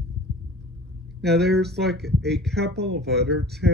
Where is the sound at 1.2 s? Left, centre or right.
Right.